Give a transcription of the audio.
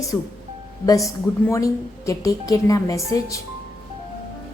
શું? બસ good morning કે tech કેરના message.